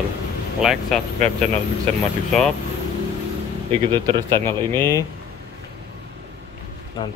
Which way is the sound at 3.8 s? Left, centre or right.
Centre.